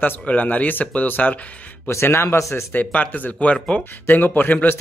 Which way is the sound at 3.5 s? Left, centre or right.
Centre.